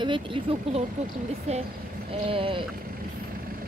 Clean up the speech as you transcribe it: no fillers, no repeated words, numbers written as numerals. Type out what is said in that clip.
Evet, ilkokul, ortaokul, lise.